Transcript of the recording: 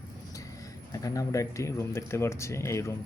এখানে আমরা একটি রুম দেখতে পাচ্ছি। এই রুম।